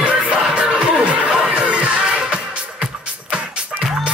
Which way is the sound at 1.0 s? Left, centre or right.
Right.